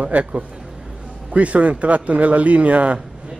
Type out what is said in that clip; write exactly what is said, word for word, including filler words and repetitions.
Ecco, qui sono entrato nella linea.